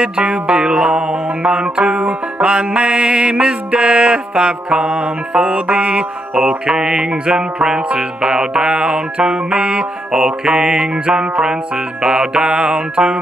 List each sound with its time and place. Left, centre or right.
0.3 s music: centre
6.3 s music: centre